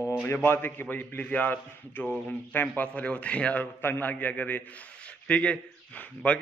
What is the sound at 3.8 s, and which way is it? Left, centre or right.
A man's voice, left.